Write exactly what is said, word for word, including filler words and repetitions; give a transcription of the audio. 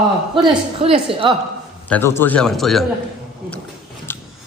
啊，喝点喝点水啊。来，都坐下吧，坐下。